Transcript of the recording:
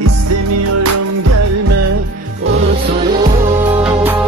İstemiyorum gelme, unuturum.